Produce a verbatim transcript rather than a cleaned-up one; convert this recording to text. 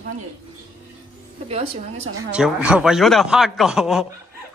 欢你，他比较喜欢跟小男孩玩。姐，我我有点怕狗。